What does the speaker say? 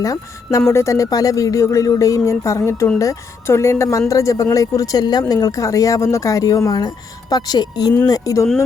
നമ്മുടെ തന്നെ പല വീഡിയോകളിലൂടെയും ഞാൻ പറഞ്ഞിട്ടുണ്ട്. ചൊല്ലേണ്ട മന്ത്രജപങ്ങളെക്കുറിച്ചെല്ലാം നിങ്ങൾക്ക് അറിയാവുന്ന കാര്യവുമാണ്. പക്ഷേ ഇന്ന് ഇതൊന്നും